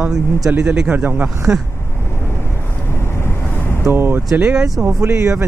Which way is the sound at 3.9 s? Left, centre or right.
Right.